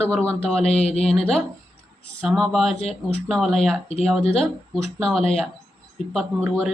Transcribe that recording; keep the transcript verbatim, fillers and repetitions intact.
ಬರುವಂಥ ವಲಯ ಇದೆ ಏನಿದು? ಸಮಭಾಜ ಉಷ್ಣವಲಯ. ಇದು ಯಾವುದಿದು? ಉಷ್ಣವಲಯ. ಇಪ್ಪತ್ತ್ಮೂರುವರೆ.